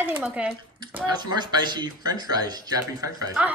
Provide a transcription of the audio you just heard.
I think I'm okay. Have some more spicy French fries, Japanese French fries.